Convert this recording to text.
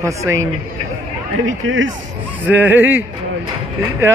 Hussein. Any kiss? See? Yeah.